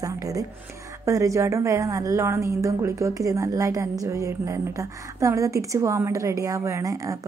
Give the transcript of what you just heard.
ആണ് ഇത്. അപ്പോൾ റിജുവാട്ടും റേന നല്ലോണം നീന്തും കുളിക്കുകയൊക്കെ ചെയ്ത് നല്ലതായിട്ട് എൻജോയ് ചെയ്തിട്ടുണ്ടായിരുന്നു കേട്ടോ. അപ്പോൾ നമ്മളിത് തിരിച്ച് പോകാൻ വേണ്ടി റെഡി ആവുകയാണ്. അപ്പോൾ.